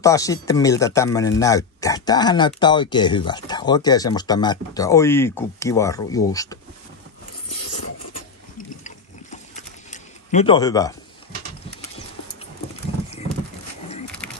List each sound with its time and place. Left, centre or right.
0.0 s speech: centre
8.5 s horse: left
10.3 s speech: centre